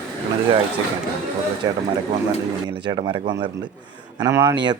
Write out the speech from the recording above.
ഒരു കാഴ്ചയൊക്കെയാണ്. കുറേ ചേട്ടന്മാരൊക്കെ വന്നിട്ടുണ്ട്, യൂണിയനിലെ ചേട്ടന്മാരൊക്കെ വന്നിട്ടുണ്ട്. അങ്ങനെ നമ്മൾ അണിയ.